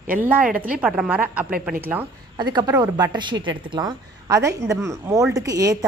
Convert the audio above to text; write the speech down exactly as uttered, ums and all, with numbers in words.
எல்லா இடத்துலையும் படுற மாதிரி அப்ளை பண்ணிக்கலாம். அதுக்கப்புறம் ஒரு பட்டர் ஷீட் எடுத்துக்கலாம். அதை இந்த மோல்டுக்கு ஏற்ற.